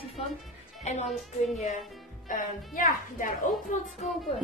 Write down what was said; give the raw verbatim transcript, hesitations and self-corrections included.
Van. En dan kun je um, ja, daar ook wat kopen.